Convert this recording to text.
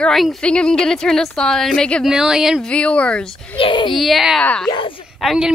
Growing thing. I'm gonna turn this on and make a million viewers. Yeah. Yes. I'm gonna.